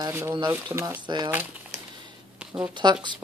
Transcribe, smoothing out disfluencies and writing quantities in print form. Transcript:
A little note to myself. A little tuck.